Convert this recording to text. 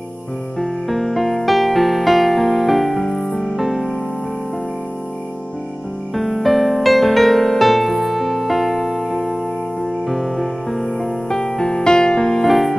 (no speech)